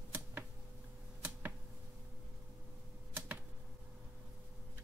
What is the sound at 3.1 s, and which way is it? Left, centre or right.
Typewriter, right.